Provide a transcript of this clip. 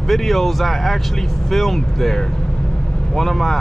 Videos I actually filmed there. One of my